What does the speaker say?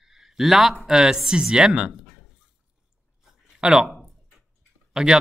La sixième. Alors, regardez.